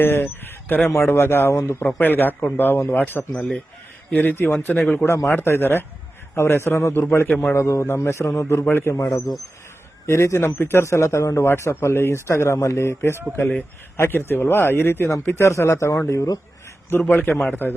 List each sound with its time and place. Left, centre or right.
0.0 s chicken: left
0.7 s speech: left
0.9 s speech: left
5.0 s speech: left
5.3 s a man's voice: left
7.5 s speech: left
10.1 s speech: left
11.4 s speech: left
17.1 s speech: left